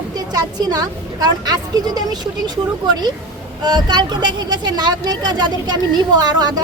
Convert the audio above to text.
করতে চাচ্ছি না, কারণ আজকে যদি আমি শুটিং শুরু করি, কালকে দেখা গেছে নায়ক নায়িকা যাদেরকে আমি নিব আরও।